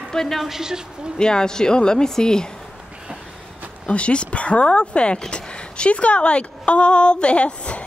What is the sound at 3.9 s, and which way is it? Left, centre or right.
A woman's voice, left.